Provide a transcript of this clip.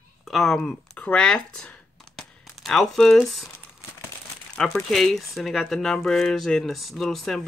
Craft Alphas, uppercase, and they got the numbers and the little symbol.